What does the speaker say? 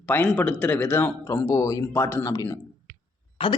பயன்படுத்துகிற விதம் ரொம்ப இம்பார்ட்டன்ட் அப்படின்னு. அது.